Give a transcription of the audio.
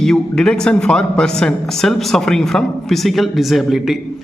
Deduction for person self suffering from physical disability.